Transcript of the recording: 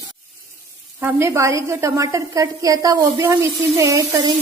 हमने बारीक जो टमाटर कट किया था वो भी हम इसी में ऐड करेंगे।